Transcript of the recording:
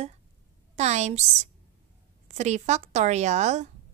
Times 3 factorial.